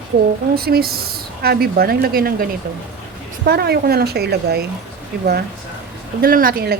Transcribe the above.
Ko kung si Miss Abby ba naglagay ng ganito. So parang ayoko na lang siya ilagay. Diba? Huwag na lang natin ilagay.